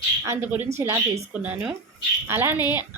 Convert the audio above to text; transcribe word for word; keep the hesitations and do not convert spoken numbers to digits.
అందు గురించి ఇలా తీసుకున్నాను. అలానే.